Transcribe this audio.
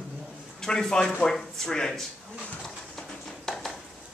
25.38.